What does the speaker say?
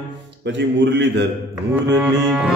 પછી મુરલીધર, મુરલીધર.